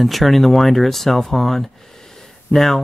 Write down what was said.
And turning the winder itself on. Now,